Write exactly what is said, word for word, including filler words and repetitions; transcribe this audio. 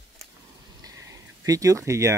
Phía trước thì